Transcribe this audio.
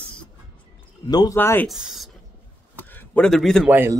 No lights. One of the reasons why I